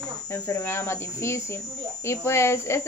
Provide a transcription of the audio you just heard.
enfermedad más difícil. Y pues este